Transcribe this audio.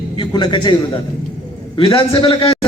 विकू नकाच्या विरोधात. विधानसभेला काय?